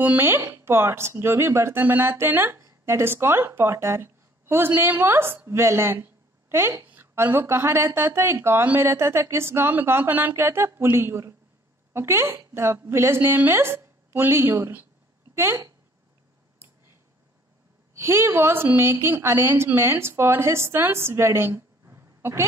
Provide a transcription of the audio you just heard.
Who make pots, जो भी बर्तन बनाते हैं ना, that is called potter. Whose name was Velan. ठीक, और वो कहाँ रहता था? एक गांव में रहता था। किस गांव में? गांव का नाम क्या था? Puliyur. Okay, the village name is Puliyur. Okay, he was making arrangements for his son's wedding. Okay.